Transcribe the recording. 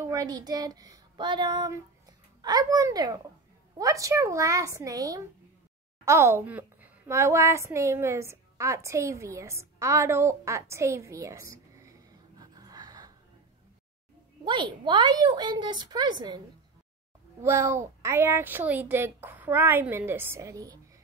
Already did, but I wonder, what's your last name? Oh, my last name is Octavius. Otto Octavius. Wait, why are you in this prison? Well, I actually did crime in this city.